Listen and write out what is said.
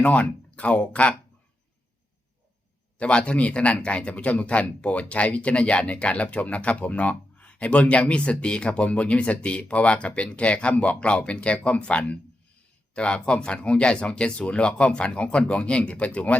นอน เข้าคัก แต่ว่าทั้งนี้ทั้งนั้นก็ให้ท่านผู้ชมทุกท่านโปรดใช้วิจารณญาณในการรับชมนะครับผมเนาะ ให้เบิ่งอย่างมีสติครับผม เบิ่งอย่างมีสติ เพราะว่าก็เป็นแค่คำบอกเล่า เป็นแค่ความฝัน แต่ว่าความฝันของยาย 270 หรือว่าความฝันของคนดวงเฮงที่เพิ่นถูกรางวัล